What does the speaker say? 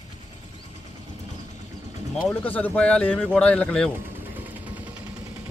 మౌలిక సదుపాయాలు ఏమీ కూడా వీళ్ళకి లేవు.